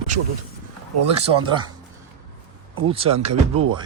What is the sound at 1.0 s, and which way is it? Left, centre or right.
Speech, centre.